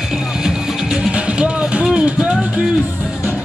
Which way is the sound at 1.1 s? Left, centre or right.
Right.